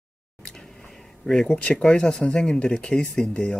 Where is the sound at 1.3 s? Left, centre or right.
Centre.